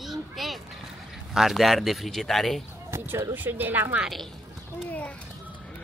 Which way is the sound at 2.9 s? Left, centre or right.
Right.